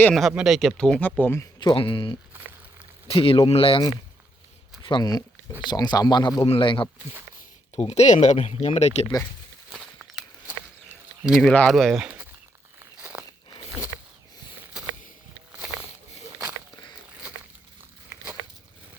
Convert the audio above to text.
มนะครับ ไม่ได้เก็บถุงครับผมช่วง ที่ลมแรง ช่วง2-3 วันครับลมแรงครับ ถุงเต็มเลยครับยังไม่ได้เก็บเลย มีเวลาด้วย